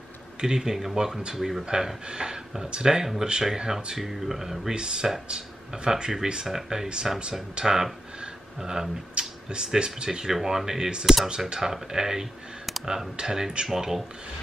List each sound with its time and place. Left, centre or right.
0.6 s speech: centre
4.7 s speech: right
9.5 s speech: right